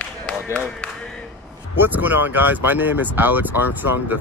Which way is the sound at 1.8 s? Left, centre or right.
Right.